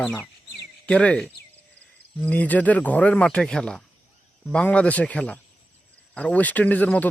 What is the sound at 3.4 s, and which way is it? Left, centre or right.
Speech, centre.